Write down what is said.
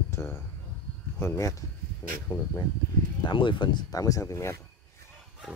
Hơn mét, này không được mét, 80 phân, 80 cm.